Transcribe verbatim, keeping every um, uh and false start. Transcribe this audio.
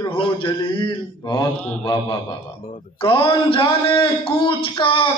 हो जलील। बहुत खूब, वाह वाह वाह वाह। कौन जाने कूच का।